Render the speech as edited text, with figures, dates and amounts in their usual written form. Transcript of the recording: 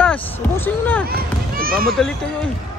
Ubusin nyo na. Nagmamadali kayo eh.